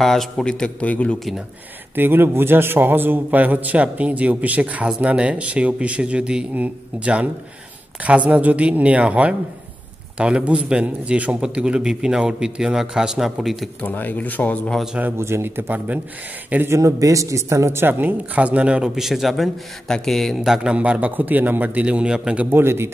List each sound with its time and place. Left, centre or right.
0.0 s a man's voice: centre
2.0 s a man's voice: right; by 13.7 s centre
13.7 s speech: left
15.1 s speech: right
16.6 s speech: right; by 19.0 s centre
19.0 s a man's voice: centre
20.7 s a man's voice: centre
22.5 s speech: right